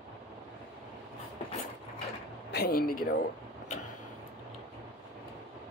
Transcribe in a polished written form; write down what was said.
Pain to get out.